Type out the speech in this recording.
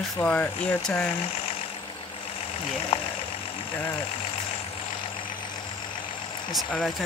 For airtime. Yeah, that is all I can.